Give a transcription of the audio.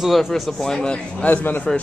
This was our first deployment. I just met her first.